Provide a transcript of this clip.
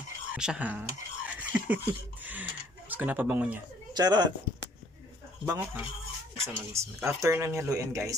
Siya ha. Mas ko na pabango niya. Charot! Bango ha. Sa mag-smell. Afternoon, hello and guys.